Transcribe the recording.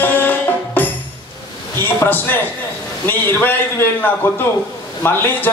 ఈ ప్రశ్నే నీ 25,000 నాకొద్దు, మళ్ళీ.